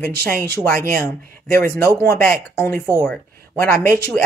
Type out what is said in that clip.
And change who I am. There is no going back, only forward. When I met you